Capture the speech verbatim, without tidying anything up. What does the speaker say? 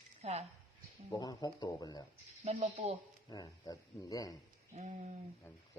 ค่ะ บอกว่าหกตัวไปแล้ว แมันบ่ปู อ่าแต่นี่เด้ อืม อัน